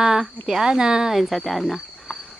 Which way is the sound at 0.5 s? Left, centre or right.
Centre.